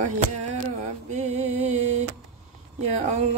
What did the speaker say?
Ya Rabbi, ya Allah.